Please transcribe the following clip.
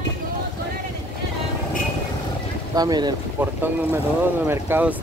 Está, miren, el portón número 2 de Mercado.